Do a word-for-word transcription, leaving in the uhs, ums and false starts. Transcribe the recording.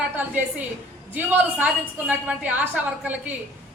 పోరాటాలు చేసి జీవోలు సాధించుకున్నటువంటి ఆశా వర్కర్లకి.